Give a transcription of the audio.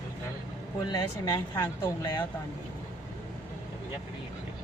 พ้นแล้วใช่ไหมทางตรงแล้วตอนนี้ ยับนี่